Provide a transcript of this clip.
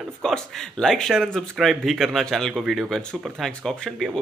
Of course like, share and subscribe भी करना channel को, वीडियो को, and super thanks का ऑप्शन भी है, वो।